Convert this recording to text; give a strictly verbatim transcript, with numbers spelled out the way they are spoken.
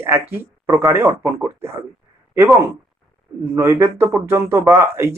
একই প্রকারে অর্পণ করতে হবে। এবং নৈবেদ্য পর্যন্ত বা এই।